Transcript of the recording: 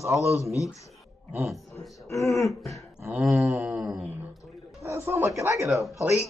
All those meats. That's so much. Can I get a plate?